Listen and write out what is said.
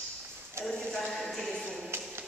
Elke dag een telefoon.